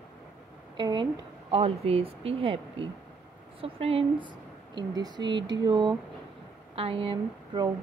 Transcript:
and always be happy. So friends, in this video I am